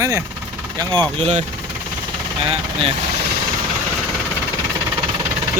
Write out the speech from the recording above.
นะเนี่ย ยังออกอยู่เลย นะฮะเนี่ย